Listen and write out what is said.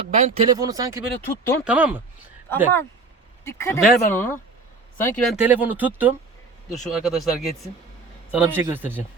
Ben telefonu sanki böyle tuttum, tamam mı? Aman dikkat et. Ver bana onu. Sanki ben telefonu tuttum. Dur şu arkadaşlar geçsin. Sana bir şey göstereceğim.